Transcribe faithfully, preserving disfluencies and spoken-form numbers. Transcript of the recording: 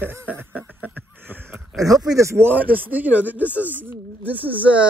And hopefully this water, this, you know, this is, this is, uh,